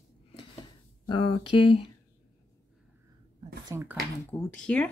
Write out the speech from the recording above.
Okay, I think I'm good here.